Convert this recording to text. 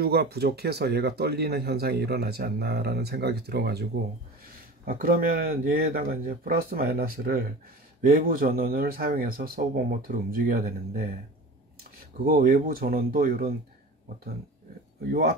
가 부족해서 얘가 떨리는 현상이 일어나지 않나라는 생각이 들어가지고, 그러면 얘에다가 이제 플러스 마이너스를 외부 전원을 사용해서 서보 모터를 움직여야 되는데, 그거 외부 전원도 이런 어떤 요.